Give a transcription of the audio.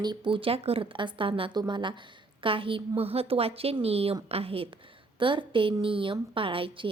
आणि पूजा करत असताना तुम्हाला काही महत्त्वाचे नियम आहेत, तर ते नियम पाळायचे.